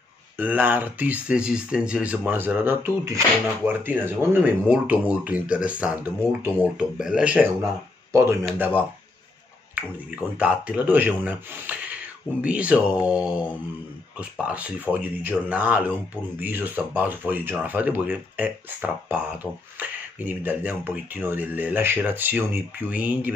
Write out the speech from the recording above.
L'artista esistenzialista, buonasera a tutti. C'è una quartina secondo me molto molto interessante, molto molto bella. C'è una foto che mi andava uno dei miei contatti, laddove c'è un viso cosparso di foglie di giornale, oppure un viso stampato su foglie di giornale, fate voi che è strappato, quindi mi dà l'idea un pochettino delle lacerazioni più intime.